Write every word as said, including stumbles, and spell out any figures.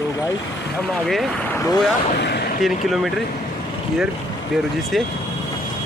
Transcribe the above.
तो गाइस हम आ गए दो या तीन किलोमीटर इधर भेरूजी से।